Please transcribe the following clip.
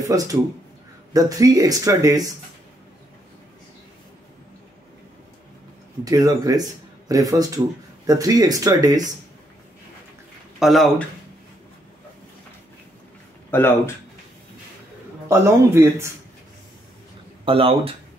Refers to the 3 extra days. Days of grace refers to the 3 extra days allowed along with allowed.